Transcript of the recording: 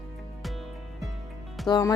তো আমার।